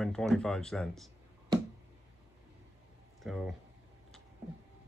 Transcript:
And 25 cents. So.